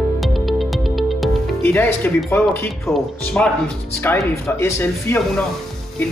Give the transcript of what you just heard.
I dag skal vi prøve at kigge på SmartLift Skylifter SL400, en